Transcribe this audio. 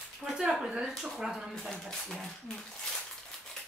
Forse la qualità del cioccolato non mi fa impazzire.